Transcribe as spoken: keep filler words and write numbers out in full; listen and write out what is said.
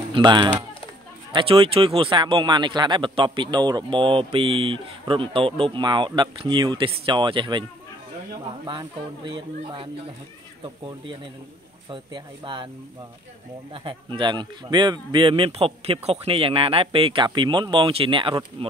បាទ តែជួយជួយគ្រួសារបងបានអីខ្លះដែរ បន្ទាប់ពីដូររបរពីរត់ម៉ូតូឌុបមកដឹកភ្ញៀវទេសចរចេះវិញ? បាទ បានកូនរៀន បានទុកកូនរៀនហើយនឹងធ្វើផ្ទះឲ្យបានមុំដែរ។ អញ្ចឹងវាវាមានភពភាពខុសគ្នាយ៉ាងណាដែរ ពេលកាលពីមុនបងជាអ្នករត់ម៉ូ